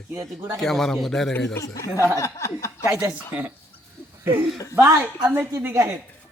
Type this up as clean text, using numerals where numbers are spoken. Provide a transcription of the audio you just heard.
কি রে, তুই গুড়া? ক্যামেরা মধ্যে ডাইরেক্ট আইতাছে। খাইতাছে। ভাই, আপনি কি দিকে?